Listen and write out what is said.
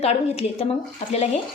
काढून घेतले तर मग आपल्याला हे.